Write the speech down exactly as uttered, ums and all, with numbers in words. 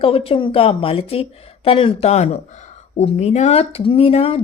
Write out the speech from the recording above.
కవచంగా మలచి తనను తాను ఉమ్మినా తుమ్మినా.